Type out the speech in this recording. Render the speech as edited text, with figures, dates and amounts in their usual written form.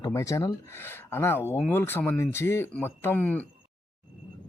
To my channel. అన్న, ఒంగోలుకు సంబంధించి మొత్తం.